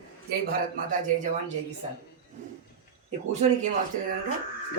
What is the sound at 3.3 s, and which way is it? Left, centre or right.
Speech, right.